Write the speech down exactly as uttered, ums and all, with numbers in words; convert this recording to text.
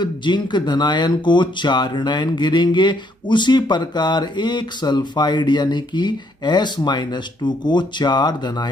Zinc धनायन को चार ऋणायन घेरेंगे, उसी प्रकार एक सल्फाइड यानी कि S minus two को चार धनायन।